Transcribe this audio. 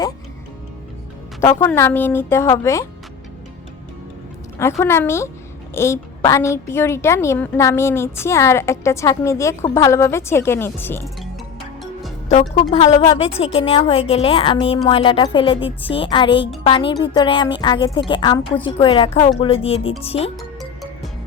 তখন নামিয়ে নিতে হবে। এখন আমি এই পানির পিউরিটা নামিয়ে নিচ্ছি আর একটা ছাঁকনি দিয়ে খুব ভালোভাবে ছেঁকে নিচ্ছি। তো খুব ভালোভাবে ছেঁকে নেওয়া হয়ে গেলে আমি ময়লাটা ফেলে দিচ্ছি। আর এই পানির ভিতরে আমি আগে থেকে আম কুচি করে রাখা ওগুলো দিয়ে দিচ্ছি।